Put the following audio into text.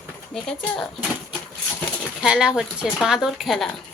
দেখেছো? খেলা হচ্ছে, বাঁদর খেলা।